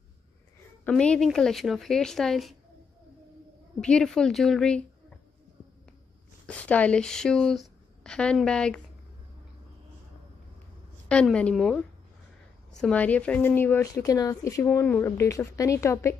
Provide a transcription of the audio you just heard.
Amazing collection of hairstyles, beautiful jewelry, stylish shoes, handbags, and many more. So my dear friends and viewers, you can ask if you want more updates of any topic.